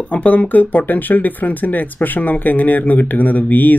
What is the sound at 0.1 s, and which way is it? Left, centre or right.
Speech, left.